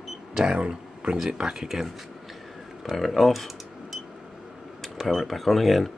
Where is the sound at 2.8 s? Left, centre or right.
Centre.